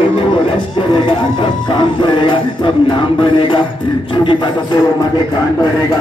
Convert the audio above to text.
वो रेस्ट करेगा, कब काम करेगा, कब नाम बनेगा, झूठी बातों से वो माँ के कान भरेगा।